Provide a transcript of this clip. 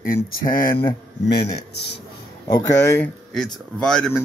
In 10 minutes. Okay? It's vitamin